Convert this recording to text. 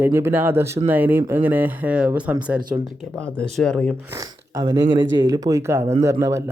കഴിഞ്ഞ് പിന്നെ ആദർശും നയനയും ഇങ്ങനെ സംസാരിച്ചുകൊണ്ടിരിക്കുക. അപ്പോൾ ആദർശ് പറയും, അവനെങ്ങനെ ജയിലിൽ പോയി കാണുമെന്ന് പറഞ്ഞാൽ.